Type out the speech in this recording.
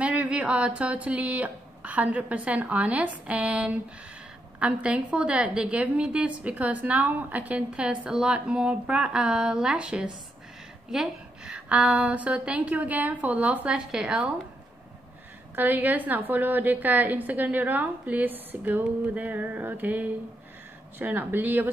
My review are totally 100% honest, and I'm thankful that they gave me this because now I can test a lot more lashes. Okay, so thank you again for Love Lash KL. Kalau you guys nak follow dekat Instagram dia orang, please go there. Okay. Saya nak beli apa.